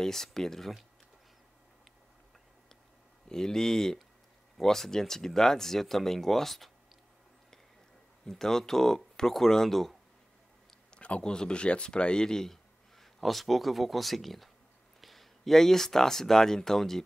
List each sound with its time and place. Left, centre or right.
0.0 s speech: centre
3.3 s speech: centre
8.3 s speech: centre
11.0 s speech: left; by 17.0 s centre